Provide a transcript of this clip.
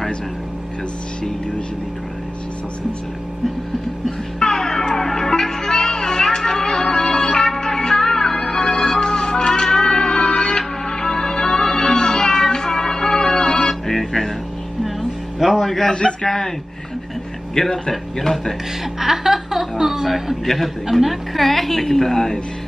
Cries right now because she usually cries. She's so sensitive. Are you gonna cry now? No. Oh my gosh, she's crying. Get up there. Get up there. Ow. Oh, sorry. Get up there. I'm not crying. Look at the eyes.